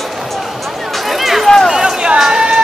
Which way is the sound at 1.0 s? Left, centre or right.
Centre.